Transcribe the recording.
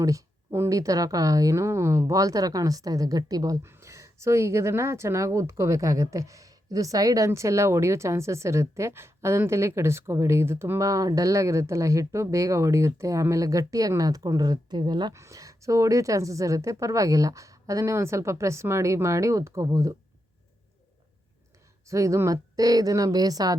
ನೋಡಿ, ಉಂಡೆ ಥರ ಏನು ಬಾಲ್ ಥರ ಕಾಣಿಸ್ತಾ ಇದೆ, ಗಟ್ಟಿ ಬಾಲ್. ಸೊ ಈಗ ಇದನ್ನು ಚೆನ್ನಾಗಿ ಉದ್ಕೋಬೇಕಾಗತ್ತೆ. ಇದು ಸೈಡ್ ಅಂಚೆಲ್ಲ ಒಡೆಯೋ ಚಾನ್ಸಸ್ ಇರುತ್ತೆ, ಅದನ್ನು ತಲೆ ಕೆಡಿಸ್ಕೋಬೇಡಿ. ಇದು ತುಂಬ ಡಲ್ಲಾಗಿರುತ್ತಲ್ಲ ಹಿಟ್ಟು, ಬೇಗ ಒಡೆಯುತ್ತೆ. ಆಮೇಲೆ ಗಟ್ಟಿಯಾಗಿ ನಾದ್ಕೊಂಡಿರುತ್ತೆ ಇವೆಲ್ಲ. ಸೊ ಒಡೆಯೋ ಚಾನ್ಸಸ್ ಇರುತ್ತೆ, ಪರವಾಗಿಲ್ಲ. ಅದನ್ನೇ ಒಂದು ಸ್ವಲ್ಪ ಪ್ರೆಸ್ ಮಾಡಿ ಮಾಡಿ ಉದ್ಕೋಬೋದು. ಸೊ ಇದು ಮತ್ತೆ ಇದನ್ನು ಬೇಸಾದ.